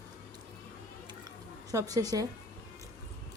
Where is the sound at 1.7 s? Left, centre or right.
Centre.